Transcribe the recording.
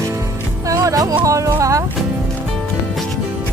Nó đổ mồ hôi luôn hả?